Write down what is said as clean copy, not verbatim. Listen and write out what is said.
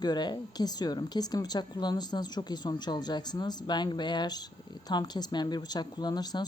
Göre kesiyorum. Keskin bıçak kullanırsanız çok iyi sonuç alacaksınız. Ben gibi eğer tam kesmeyen bir bıçak kullanırsanız